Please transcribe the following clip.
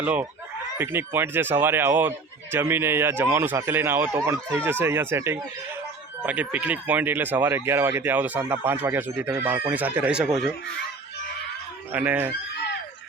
લો, picnic point છે. સવારે આવો જમીને યા જમવાનું સાથે લઈને આવો તો પણ થઈ જશે અહીંયા સેટિંગ. બાકી પિકનિક પોઈન્ટ એટલે સવારે 11 વાગ્યાથી આવો તો સાંજના 5 વાગ્યા સુધી તમે બાળકોની સાથે રહી શકો છો. અને.